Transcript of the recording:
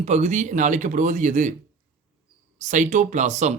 பகுதி என அழைக்கப்படுவது எது? சைட்டோபிளாசம்.